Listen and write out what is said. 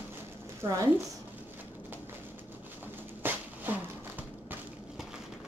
Front.